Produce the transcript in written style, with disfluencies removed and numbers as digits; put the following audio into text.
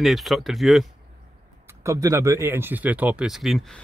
In the obstructed view, come down about 8 inches from the top of the screen.